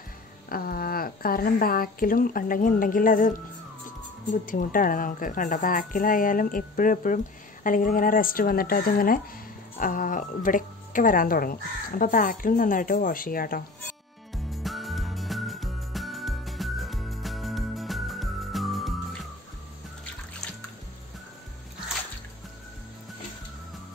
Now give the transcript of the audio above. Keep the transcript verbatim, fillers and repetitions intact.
കാരണം ബാക്കിലും ഉണ്ടെങ്കിൽ ഉണ്ടെങ്കിൽ അത് ബുദ്ധിമുട്ടാണ് നമുക്ക്. കണ്ടോ, ബാക്കിലായാലും എപ്പോഴും എപ്പോഴും അല്ലെങ്കിൽ ഇങ്ങനെ റെസ്റ്റ് വന്നിട്ട് അതിങ്ങനെ ഇവിടെയൊക്കെ വരാൻ തുടങ്ങും. അപ്പോൾ ബാക്കിലും നന്നായിട്ട് വാഷ് ചെയ്യാം കേട്ടോ.